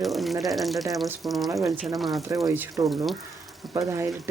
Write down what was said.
1.5-2 table സ്പൂണോളം വെളിച്ചെണ്ണ മാത്രമേ ഒഴിച്ചിട്ടുള്ളൂ. അപ്പോൾ അത് അതിലിട്ട്.